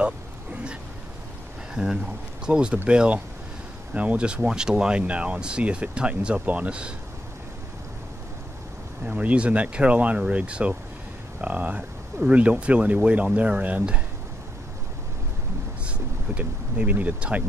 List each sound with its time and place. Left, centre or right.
0.0 s a sound: centre
1.8 s speech: centre
9.0 s speech: right
16.3 s speech: right